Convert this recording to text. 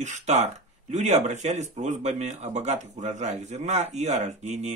Иштар. Люди обращались с просьбами о богатых урожаях зерна и о рождении.